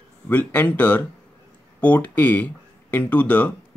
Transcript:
will enter port A into the